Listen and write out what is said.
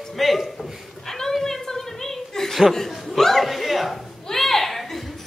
Me. I know you ain't talking to me. Over here. Where?